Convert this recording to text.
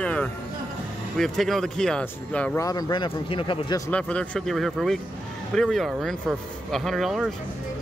We have taken over the kiosk. Rob and Brenda from Kino Couple just left for their trip. They were here for a week. But here we are. We're in for $100.